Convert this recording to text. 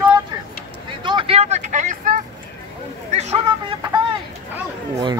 Judges, they don't hear the cases. They shouldn't be paid. One.